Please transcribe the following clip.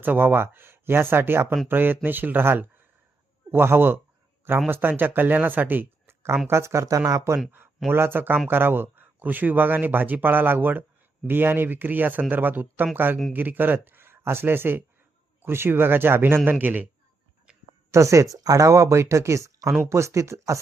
व्हावा यासाठी आपण प्रयत्नशील राहाल व हवं. ग्रामस्थांच्या कल्याणासाठी कामकाज करताना आपण मोलाचं काम करावं. कृषी विभागाने भाजीपाला लागवड, बियाणे विक्री या संदर्भात उत्तम कामगिरी करत असल्याचे कृषी विभागाचे अभिनंदन केले. तसेच आढावा बैठकीस अनुपस्थित.